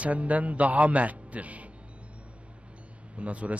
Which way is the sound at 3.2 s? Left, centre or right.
Right.